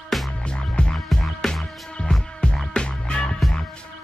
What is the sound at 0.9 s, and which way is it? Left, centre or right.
Music, centre.